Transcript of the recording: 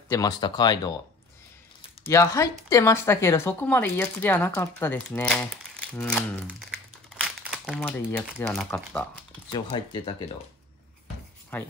ってました、カイドウ。いや、入ってましたけど、そこまでいいやつではなかったですね。うん。そこまでいいやつではなかった。一応入ってたけど。はい。